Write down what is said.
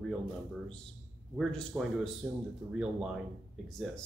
Real numbers, we're just going to assume that the real line exists.